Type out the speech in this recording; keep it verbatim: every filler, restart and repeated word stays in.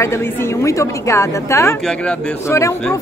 Luizinho, muito obrigada, tá? Eu que agradeço. O senhor é um